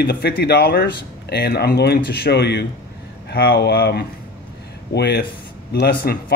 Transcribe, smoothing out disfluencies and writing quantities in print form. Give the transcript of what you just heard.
The $50, and I'm going to show you how with less than